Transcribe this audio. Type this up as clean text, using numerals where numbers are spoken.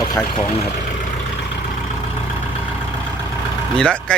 ขายของนะครับ นี่ละใกล้